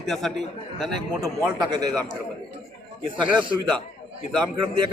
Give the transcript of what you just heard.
त्यासाठी त्यांना एक मोठं मॉल टाकायचं आहे जामखेडमध्ये, की सगळ्या सुविधा की जामखेडमध्ये.